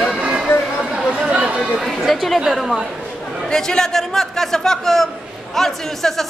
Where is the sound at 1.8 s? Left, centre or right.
Centre.